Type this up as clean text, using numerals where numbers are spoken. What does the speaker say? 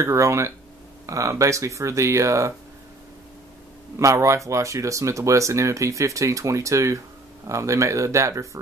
On it, basically for the my rifle, I shoot a Smith & Wesson M&P 1522. They make the adapter for